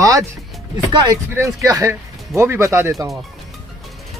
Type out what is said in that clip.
आज इसका एक्सपीरियंस क्या है वो भी बता देता हूँ आपको।